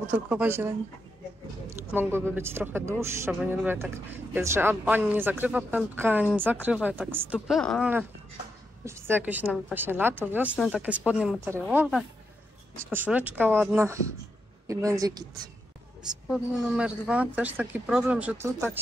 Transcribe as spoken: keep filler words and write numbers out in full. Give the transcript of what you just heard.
Butelkowa zieleń. Mogłyby być trochę dłuższe, bo nie lubię, tak jest, że albo ani nie zakrywa pępka, ani nie zakrywa tak z dupy, ale już widzę jakieś nawet właśnie lato, wiosnę, takie spodnie materiałowe. Jest koszuleczka ładna i będzie git. Spodnie numer dwa, też taki problem, że tu tak.